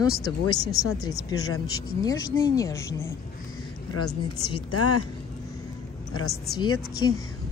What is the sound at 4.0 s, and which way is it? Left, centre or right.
A woman's voice, left.